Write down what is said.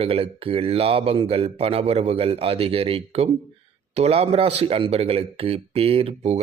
லாபங்கள் பணவரவுகள் அதிகரிக்கும். துலாம் ராசி அன்பர்களுக்கு பேர் புகழ்.